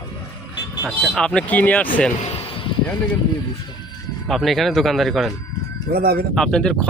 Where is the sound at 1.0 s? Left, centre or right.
Centre.